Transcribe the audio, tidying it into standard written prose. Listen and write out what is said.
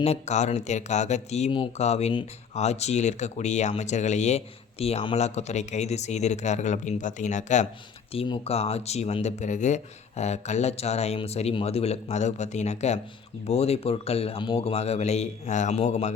என்ன காரணத்திற்காக திமுகவின் ஆட்சியில் இருக்கக்கூடிய அமைச்சர்களையே அமலாக்கத்துறை கைது செய்திருக்கிறார்கள் அப்படின்னு பார்த்தீங்கன்னாக்கா, திமுக ஆட்சி வந்த பிறகு கள்ளச்சாராயமும் சரி, மது விலக்கு, அதாவது பார்த்தீங்கன்னாக்கா போதைப் பொருட்கள் அமோகமாக விலை அமோகமாக.